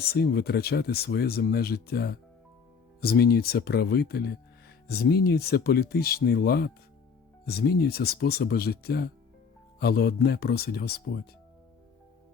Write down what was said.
Цим витрачати своє земне життя. Змінюються правителі, змінюється політичний лад, змінюються способи життя, але одне просить Господь.